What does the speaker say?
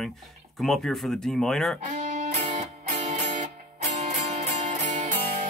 Come up here for the D minor.